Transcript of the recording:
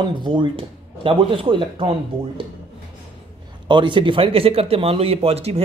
Volt. क्या बोलते हैं इसको? Electron volt. और इसे डिफाइन कैसे करते हैं? मान लो ये पॉजिटिव है।